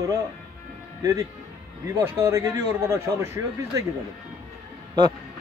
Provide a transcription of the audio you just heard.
Sonra dedik bir başkaları gidiyor ormana çalışıyor, biz de gidelim. Heh.